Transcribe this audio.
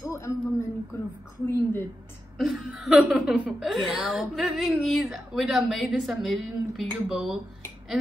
Oh, Amber, man, you could have cleaned it. Yeah. The thing is, when I made this, I made it in a bigger bowl. And